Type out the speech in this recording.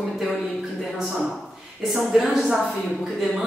Comitê Olímpico Internacional. Esse é um grande desafio, porque demanda